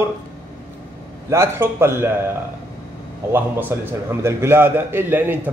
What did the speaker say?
لا تحط اللهم صل على محمد القلادة الا ان انت.